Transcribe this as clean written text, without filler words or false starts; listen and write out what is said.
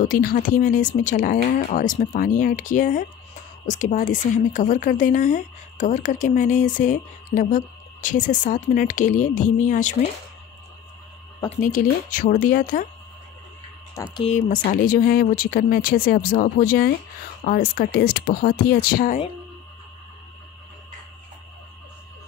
2-3 हाथ ही मैंने इसमें चलाया है और इसमें पानी ऐड किया है। उसके बाद इसे हमें कवर कर देना है। कवर करके मैंने इसे लगभग 6 से 7 मिनट के लिए धीमी आंच में पकने के लिए छोड़ दिया था, ताकि मसाले जो हैं वो चिकन में अच्छे से अब्जॉर्ब हो जाएं और इसका टेस्ट बहुत ही अच्छा आए।